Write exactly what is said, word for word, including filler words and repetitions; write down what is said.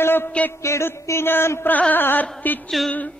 ഒക്കെ കെടുത്തി ഞാൻ പ്രാർത്ഥിച്ചു.